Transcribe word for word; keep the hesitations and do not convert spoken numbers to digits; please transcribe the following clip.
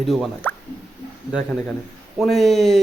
Video বানাই। দেখেন এখানে অনেক।